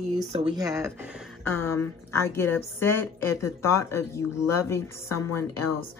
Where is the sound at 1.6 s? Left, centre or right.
Centre.